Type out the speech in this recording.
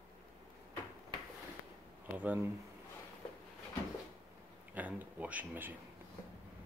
Oven and washing machine.